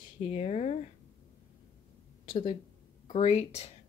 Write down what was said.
Here to the Great